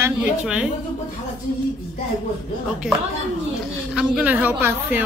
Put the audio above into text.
Sandwich, right? Okay. I'm gonna help her film.